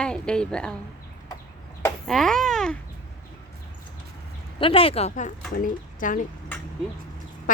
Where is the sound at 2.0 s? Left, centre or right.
Centre.